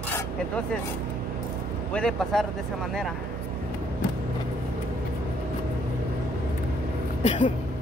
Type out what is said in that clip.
Entonces puede pasar de esa manera.